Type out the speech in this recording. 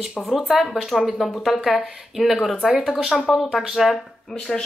Powrócę, bo jeszcze mam jedną butelkę innego rodzaju tego szamponu, także myślę, że